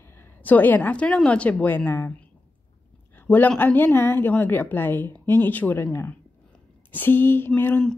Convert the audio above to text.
So, ayan, after ng Noche Buena, walang ano yan ha, hindi ako nag-reapply. Yan yung itsura niya. See, meron.